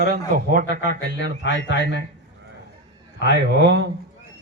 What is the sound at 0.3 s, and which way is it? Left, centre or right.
Speech, right.